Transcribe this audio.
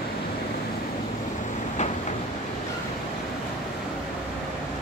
(no speech)